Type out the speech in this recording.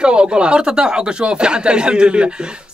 Waa ogolaa. Horta daa wax ogasho waa fiicanta, alxamdulilah.